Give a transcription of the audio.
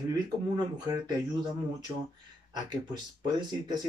Vivir como una mujer te ayuda mucho a que pues puedes irte haciendo.